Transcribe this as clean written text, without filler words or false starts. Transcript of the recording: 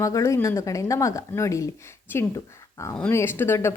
ಮಗಳು, ಇನ್ನೊಂದು ಕಡೆಯಿಂದ ಮಗ. ನೋಡಿ ಇಲ್ಲಿ ಚಿಂಟು, ಅವನು ಎಷ್ಟು ದೊಡ್ಡ.